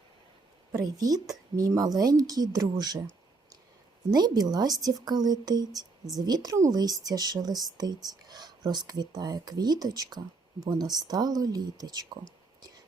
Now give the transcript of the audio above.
Привіт, мій маленький друже. В небі ластівка летить, з вітром листя шелестить, розквітає квіточка, бо настало літечко.